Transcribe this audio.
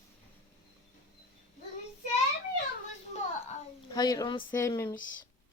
Bunu sevmiyormuş mu anne? Hayır, onu sevmemiş.